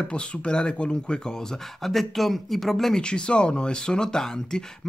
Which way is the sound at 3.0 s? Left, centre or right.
Left.